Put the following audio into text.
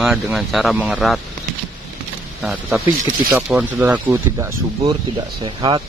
Dengan cara mengerat. Nah, tetapi ketika pohon saudaraku tidak subur, tidak sehat,